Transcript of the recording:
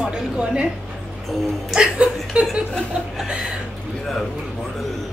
Model कौन है? ओ, मेरा रोल मॉडल।